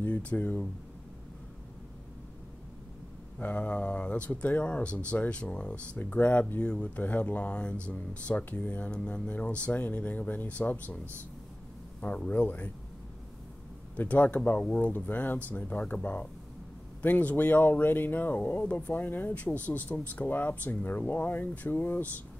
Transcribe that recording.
YouTube. That's what they are, sensationalists. They grab you with the headlines and suck you in, and then they don't say anything of any substance. Not really. They talk about world events, and they talk about things we already know. Oh, the financial system's collapsing. They're lying to us.